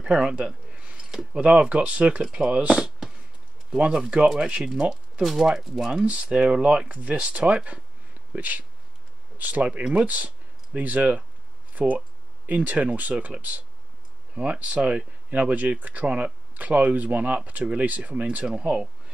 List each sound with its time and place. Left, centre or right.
0.0 s a sound: centre
1.1 s speech: right
5.2 s speech: centre